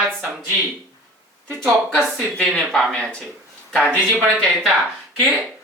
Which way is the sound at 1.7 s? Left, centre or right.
Centre.